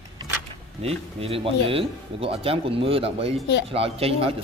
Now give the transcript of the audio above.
នេះមេរៀនរបស់យើងលោកគ្រូអត់ចាំកូនមើលដើម្បីឆ្លើយចេញហើយ។